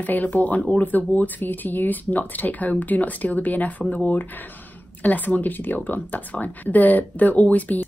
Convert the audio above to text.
Available on all of the wards for you to use, not to take home. Do not steal the BNF from the ward unless someone gives you the old one, that's fine. There'll always be